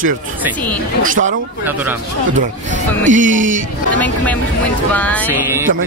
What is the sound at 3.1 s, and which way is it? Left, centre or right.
Music, right.